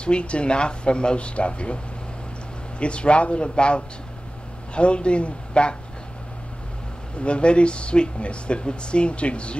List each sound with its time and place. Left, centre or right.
0.0 s speech: left
2.8 s speech: left
7.2 s speech: left